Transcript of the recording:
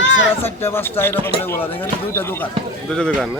সাড়ে 4টা 5টা এরকম রেগুলার। এখানে দুইটা দোকান। দুটো দোকান।